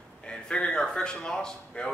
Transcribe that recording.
And figuring our friction loss, we always